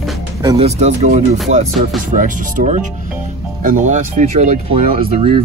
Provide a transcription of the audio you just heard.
And this does go into a flat surface for extra storage. And the last feature I'd like to point out is the rear